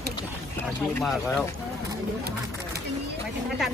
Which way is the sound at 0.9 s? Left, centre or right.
Centre.